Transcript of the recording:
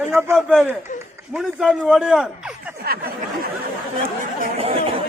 எங்க அப்பா பேரு முனுசாமி ஒடையார்.